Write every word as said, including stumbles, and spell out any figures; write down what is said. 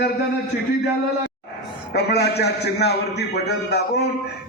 चिठी द्यायला लाग- कमळाच्या चिन्हावरती बटन दाबून.